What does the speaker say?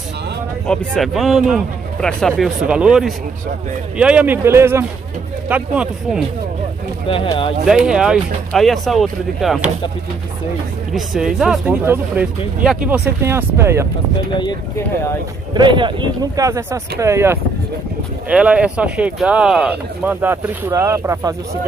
Observando para saber os valores. E aí, amigo, beleza? Tá de quanto o fumo? R$ 10. R$ 10. Aí essa outra de cá? Tá pedindo de 6. De 6. Ah, tem de todo o preço. E aqui você tem as peias? As peias aí é de R$ 3. R$ 3. E no caso essas peias, ela é só chegar, mandar triturar para fazer o cigarro.